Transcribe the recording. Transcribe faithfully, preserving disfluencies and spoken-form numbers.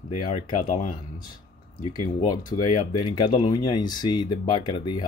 They are Catalans. You can walk today up there in Catalonia and see the Bacardí.